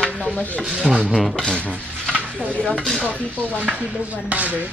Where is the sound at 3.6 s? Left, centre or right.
Right.